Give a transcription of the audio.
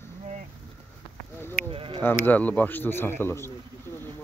Təmiz əlli başlı satılır.